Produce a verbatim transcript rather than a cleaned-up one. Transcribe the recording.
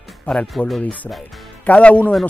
para el pueblo de Israel. Cada uno de nosotros.